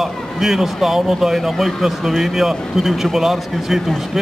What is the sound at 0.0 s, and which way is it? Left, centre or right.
A man's voice, centre.